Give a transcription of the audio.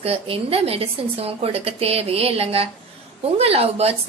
எந்த மெடிசின்ஸும் கொடுக்க தேவையே இல்லைங்க. உங்க லவ் பேர்ட்ஸ்.